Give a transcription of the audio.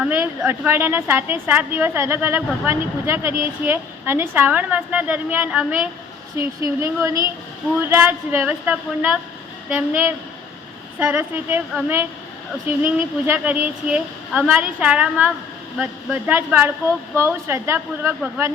અમે અઠવાડિયાના સાતે સાત દિવસ અલગ અલગ ભગવાનની પૂજા કરીએ છીએ અને શ્રાવણ માસના દરમિયાન અમે શિવલિંગોની પૂરા જ વ્યવસ્થાપૂર્ણક તેમને સરસ રીતે અમે શિવલિંગની પૂજા કરીએ છીએ. અમારી શાળામાં બધા જ બાળકો બહુ શ્રદ્ધાપૂર્વક ભગવાનની.